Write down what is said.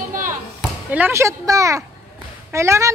Ilang shot ba? Kailangan.